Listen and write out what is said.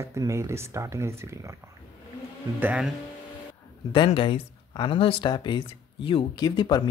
The mail is starting receiving or not. Then guys, another step is you give the permission.